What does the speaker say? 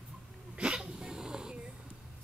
Here.